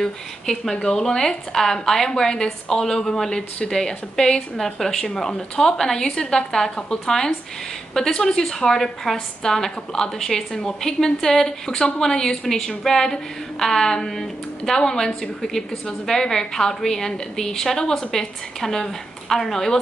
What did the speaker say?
Hit my goal on it. I am wearing this all over my lids today as a base, and then I put a shimmer on the top, and I used it like that a couple times. But this one is just harder pressed than a couple other shades and more pigmented. For example, when I used Venetian Red, that one went super quickly because it was very, very powdery and the shadow was a bit kind of, I don't know, it was